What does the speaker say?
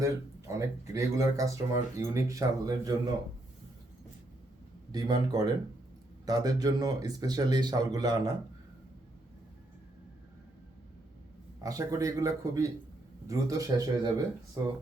অনেক regular customer unique শালের জন্য demand করেন, তাদের জন্য স্পেশালি শালগুলো আনা। আশা করি এগুলা খুবই দ্রুত শেষ হয়ে যাবে। সো।